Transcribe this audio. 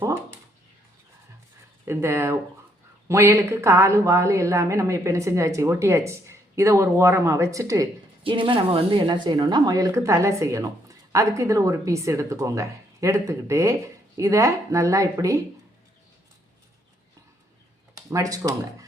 இப்போது இந்த முயலுக்கு கால் வால் எல்லாமே நம்ம இப்போ என்ன செஞ்சாச்சு, ஒட்டியாச்சு. இதை ஒரு ஓரமாக வச்சுட்டு இனிமேல் நம்ம வந்து என்ன செய்யணும்னா முயலுக்கு தலை செய்யணும். அதுக்கு இதில் ஒரு பீஸ் எடுத்துக்கோங்க. எடுத்துக்கிட்டு இதை நல்லா இப்படி மடிச்சுக்கோங்க.